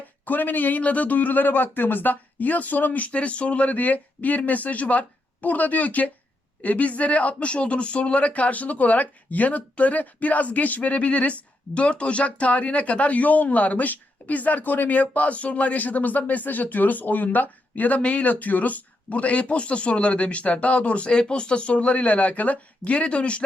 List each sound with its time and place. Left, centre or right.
0.3 s a man's voice: left